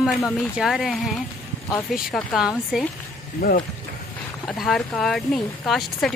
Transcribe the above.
और मम्मी जा रहे हैं ऑफिस का काम से, आधार कार्ड नहीं, कास्ट।